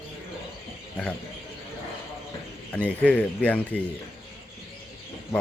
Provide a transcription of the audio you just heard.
นะครับ อันนี้คือเรื่องที่